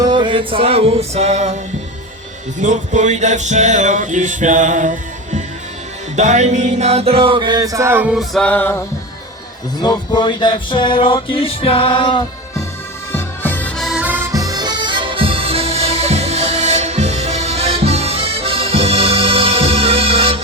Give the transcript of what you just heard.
Drogę całusa, znów pójdę w szeroki świat. Daj mi na drogę całusa, znów pójdę w szeroki świat.